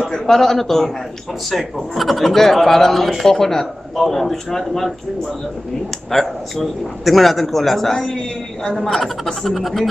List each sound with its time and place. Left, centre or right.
0.0 s a man's voice: centre
6.1 s speech: centre